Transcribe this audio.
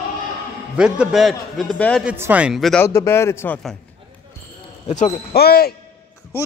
With the bat, it's fine. Without the bat, it's not fine. It's okay. All right. Who